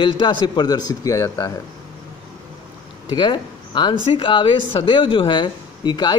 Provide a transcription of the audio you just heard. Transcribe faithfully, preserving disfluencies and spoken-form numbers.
Delta से प्रदर्शित किया जाता है। ठीक है, आंशिक आवेश सदैव जो है इकाई।